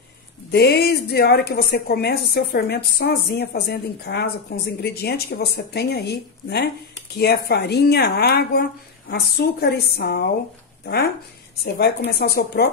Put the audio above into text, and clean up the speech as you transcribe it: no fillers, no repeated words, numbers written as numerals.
Desde a hora que você começa o seu fermento sozinha, fazendo em casa, com os ingredientes que você tem aí, né? Que é farinha, água, açúcar e sal, tá? Você vai começar o seu próprio